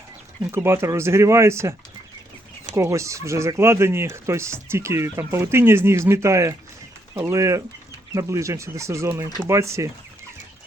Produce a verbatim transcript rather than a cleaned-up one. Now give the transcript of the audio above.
Інкубатор розігрівається, в когось вже закладені, хтось тільки там павутиння з них змітає, але наближуємося до сезону інкубації.